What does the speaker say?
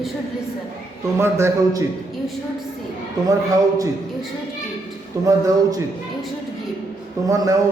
You should listen. তোমার দেখা উচিত। You should see. তোমার খাওয়া উচিত। You should eat. তোমার দেওয়া উচিত। You should give. তোমার নেওয়া।